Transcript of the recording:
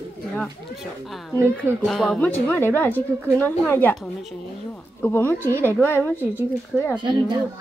Nws khwv kuv pom muab tsis muaj daim duab tsis khwv khwv no mas yom. Kuv pom muab tsis ib daim duab muab tsis khwv khwv.